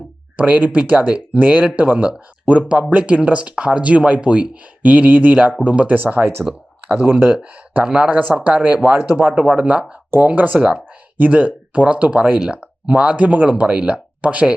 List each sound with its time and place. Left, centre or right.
0.3 s speech: right
6.0 s speech: right
6.5 s speech: centre
6.9 s speech: right
7.9 s speech: right
8.2 s speech: right